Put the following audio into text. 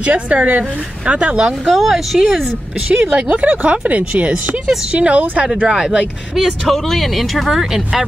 Just started not that long ago. She like, look at how confident she is. She knows how to drive. Like, she is totally an introvert in